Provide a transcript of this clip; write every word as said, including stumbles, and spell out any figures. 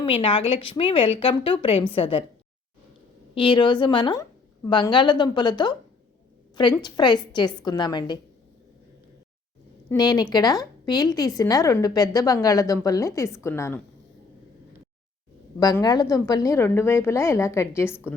Me Nagalakshmi, welcome to Prem Sadan. ఈరోజు మనం బంగాళదుంపలతో French fries చేసుకుందామండి. నేను ఇక్కడ పీల్ తీసిన రెండు పెద్ద బంగాళదుంపల్ని తీసుకున్నాను. బంగాళదుంపల్ని రెండు వైపులా ఇలా కట్ చేసుకుందాం.